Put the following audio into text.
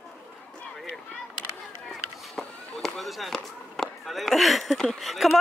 Right here. Hold your brother's hand. Come on.